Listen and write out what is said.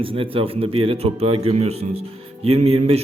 Etrafında bir yere toprağa gömüyorsunuz. 20-25